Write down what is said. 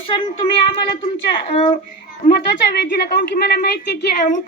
Sir, तुम्ही आम्हाला तुमच्या महत्त्वाचा वेळ दिला, काऊन की मला माहिती आहे की.